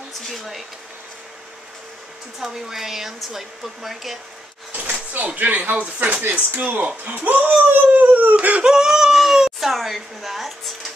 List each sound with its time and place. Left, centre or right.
0.3 s speech: centre
2.4 s speech: centre
4.7 s speech: right
8.6 s speech: centre